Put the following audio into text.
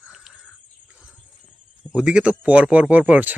ওদিকে তো পর পর পর পর।